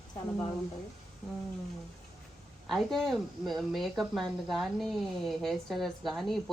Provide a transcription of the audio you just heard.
చాలా బాగుంటుంది. అయితే మేకప్ మ్యాన్ కానీ, హెయిర్ స్టైలర్స్ కానీ.